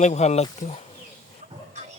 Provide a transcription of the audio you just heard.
অনেক ভালো লাগতো।